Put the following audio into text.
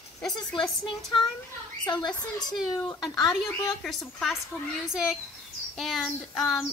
This is listening time. So listen to an audiobook or some classical music and